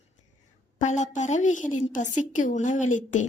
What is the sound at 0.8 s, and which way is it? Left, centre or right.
A woman's voice, left.